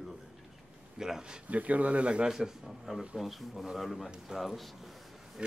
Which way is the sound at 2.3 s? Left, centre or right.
Centre.